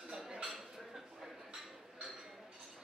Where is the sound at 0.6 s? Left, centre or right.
Centre.